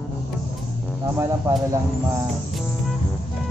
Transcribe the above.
Tama lang para lang.